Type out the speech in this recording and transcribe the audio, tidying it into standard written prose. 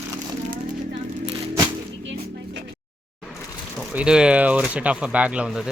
So இது ஒரு set of பேக்கில் வந்தது.